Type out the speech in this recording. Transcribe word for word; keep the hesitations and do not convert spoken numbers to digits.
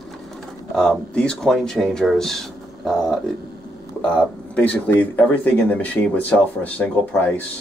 Um, these coin changers, uh, uh, basically everything in the machine would sell for a single price.